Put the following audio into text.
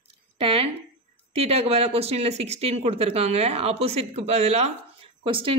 Tan தீட்டாக்கு பதிலாக கொஸ்டினில் 16 கொடுத்துருக்காங்க. ஆப்போசிட்க்கு பதிலாக கொஸ்டின்.